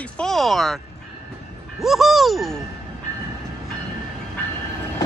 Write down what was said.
4. Woohoo!